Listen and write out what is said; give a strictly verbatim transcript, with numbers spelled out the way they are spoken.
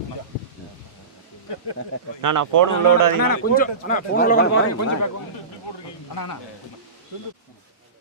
நான் நான் ஃபோன் உள்ள விடாதீங்க. அண்ணா, கொஞ்சம் அண்ணா, ஃபோன் உள்ள கொண்டு போகாதீங்க, கொஞ்சம் பேக் வாங்க. அண்ணா அண்ணா.